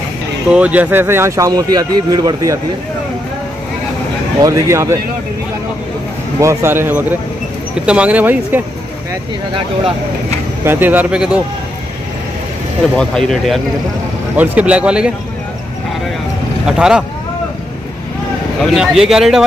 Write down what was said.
तो जैसे जैसे यहाँ शाम होती जाती है भीड़ बढ़ती जाती है। और देखिए यहाँ पे बहुत सारे हैं बकरे। कितने मांग रहे हैं भाई इसके? 35,000 जोड़ा। 35,000 रुपये के दो। अरे बहुत हाई रेट है यार इनके तो। और इसके ब्लैक वाले के 18। ये क्या रेट है भाई?